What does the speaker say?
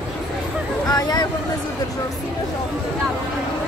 А я його внизу держу. Синьо-жовтий.